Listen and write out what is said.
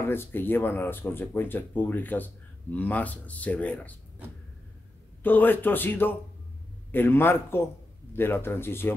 Que llevan a las consecuencias públicas más severas. Todo esto ha sido el marco de la transición.